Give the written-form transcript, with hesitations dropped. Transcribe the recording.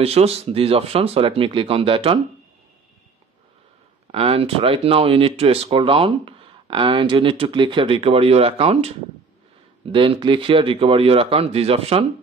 Issues, this option. So let me click on that one. And right now you need to scroll down and you need to click here recover your account, then click here recover your account, this option.